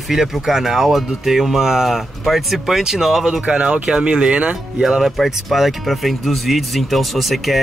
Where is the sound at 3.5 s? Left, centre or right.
Right.